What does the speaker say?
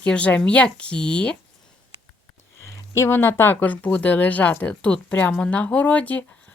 Вже м'які. І вона також буде лежати тут прямо на городі.